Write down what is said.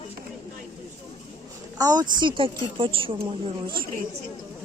А оці такі по чому огірочки? 30.